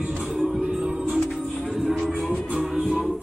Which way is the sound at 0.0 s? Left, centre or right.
Right.